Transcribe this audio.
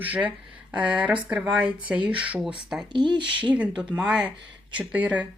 Вже розкривається і шоста. І ще він тут має 4.